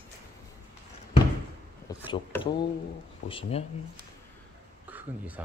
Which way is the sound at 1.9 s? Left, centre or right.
Centre.